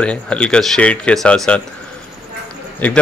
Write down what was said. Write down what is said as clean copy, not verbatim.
है, हल्का शेड के साथ साथ एकदम।